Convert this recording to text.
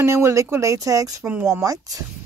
And then with liquid latex from Walmart.